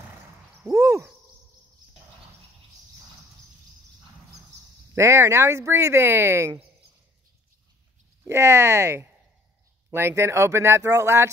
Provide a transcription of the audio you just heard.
Woo. There, now he's breathing. Yay. Lengthen, open that throat latch.